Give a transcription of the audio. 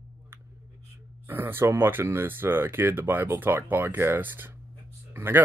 So I'm watching this Kid the Bible Talk podcast, and I got